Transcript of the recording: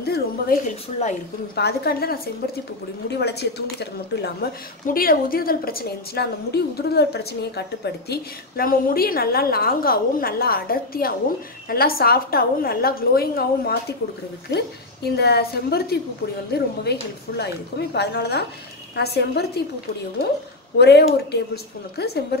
வந்து ரொம்பவே ஹெல்ப்ஃபுல்லாக இருக்கும். இப்போ அதுக்காண்டி தான் நான் செம்பருத்தி பூ பொடி முடி வளர்ச்சியை தூண்டி தரது மட்டும் இல்லாமல் முடியில உதிர்தல் பிரச்சனை இருந்துச்சுன்னா அந்த முடி உதிர்தல் பிரச்சனையை கட்டுப்படுத்தி நம்ம முடியை நல்லா லாங்காகவும் நல்லா அடர்த்தியாகவும் நல்லா சாஃப்டாகவும் நல்லா க்ளோயிங்காகவும் மாற்றி கொடுக்குறதுக்கு இந்த செம்பருத்தி பூ பொடி வந்து ரொம்பவே ஹெல்ப்ஃபுல்லாக இருக்கும். இப்போ அதனால தான் நான் செம்பருத்தி பூ பொடியவும் ஒரே ஒரு டேபிள் ஸ்பூனுக்கு செம்பருத்தி.